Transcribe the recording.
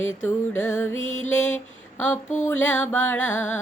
तुडविले आपुल्या बाळा.